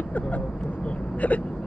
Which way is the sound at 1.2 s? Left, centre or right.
Left.